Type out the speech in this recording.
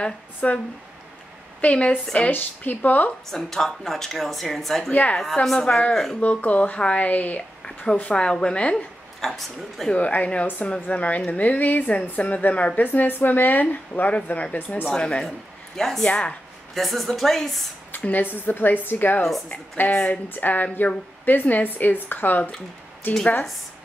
Some famous-ish people. Some top-notch girls here in Sudbury. Yeah, some of our local high-profile women. Absolutely. Who I know some of them are in the movies and some of them are business women. A lot of them are business women. Yes. Yeah. This is the place. And this is the place to go. This is the place. And your business is called Divas.